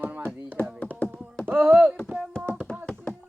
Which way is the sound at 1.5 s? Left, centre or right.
Right.